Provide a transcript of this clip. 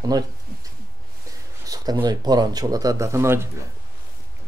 A nagy, szokták mondani, hogy parancsolatát, de hát a nagy.